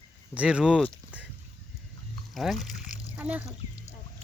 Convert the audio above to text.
যে রোদ, হ্যাঁ। আমি এখন।